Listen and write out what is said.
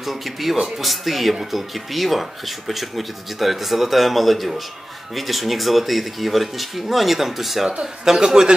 Бутылки пива, пустые бутылки пива, хочу подчеркнуть эту деталь, это золотая молодежь. Видишь, у них золотые такие воротнички, ну они там тусят. Там какой-то